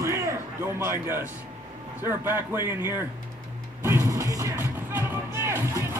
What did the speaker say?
Don't mind us. Is there a back way in here?